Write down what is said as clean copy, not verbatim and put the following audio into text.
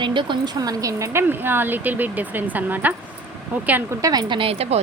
రెండు కొంచెం మనకి ఏంటంటే little bit difference అనమాట. ఓకే అనుకుంటే వెంటనే అయితే.